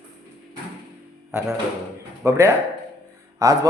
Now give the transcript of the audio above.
अरे अरे अरे. बबड्या आज.